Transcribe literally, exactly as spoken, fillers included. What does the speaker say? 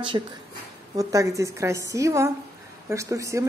Вот так здесь красиво. Так что всем